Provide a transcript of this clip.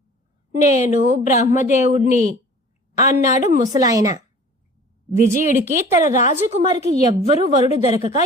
నేను బ్రహ్మదేవుణ్ణి అన్నాడు ముసలాయన. విజయుడికి తన రాజకుమారికి ఎవ్వరూ వరుడు దొరకక